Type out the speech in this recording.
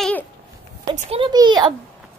It's gonna be a